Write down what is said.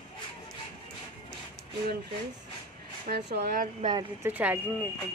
ఇదిగోండి ఫ్రెండ్స్, మన solar బ్యాటరీతో charging.